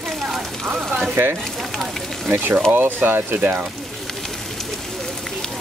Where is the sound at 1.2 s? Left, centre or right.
Right.